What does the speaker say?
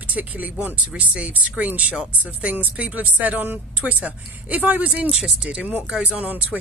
Particularly want to receive screenshots of things people have said on Twitter. If I was interested in what goes on on Twitter,